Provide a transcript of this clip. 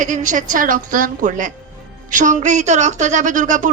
এদিন স্বেচ্ছায় রক্তদান করলেন। সংগৃহীত রক্ত যাবে দুর্গাপুর।